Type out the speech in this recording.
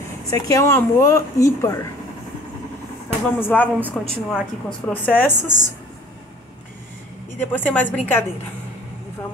Isso aqui é um amor ímpar. Então vamos lá, vamos continuar aqui com os processos. E depois tem mais brincadeira.